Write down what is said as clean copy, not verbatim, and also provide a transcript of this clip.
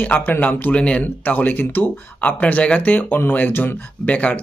আপনার নাম তুলে নেন, তাহলে কিন্তু আপনার জায়গাতে অন্য একজন বেকার।